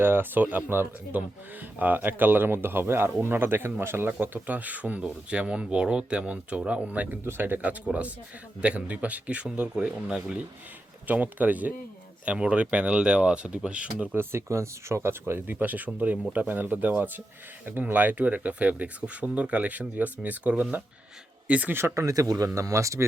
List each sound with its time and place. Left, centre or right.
0.0 s speech: right
1.1 s speech: right
4.4 s speech: right
7.3 s speech: right
11.0 s speech: right
14.2 s speech: right
15.5 s speech: right
21.7 s speech: right
21.9 s speech: right